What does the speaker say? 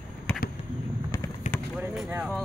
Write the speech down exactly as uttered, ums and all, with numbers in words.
What is it now?